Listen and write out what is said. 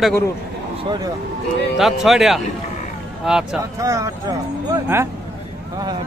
গরুর দাঁত 6টা। আচ্ছা, হ্যাঁ।